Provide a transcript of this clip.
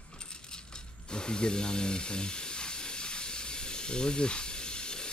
If you get it on anything. So we're just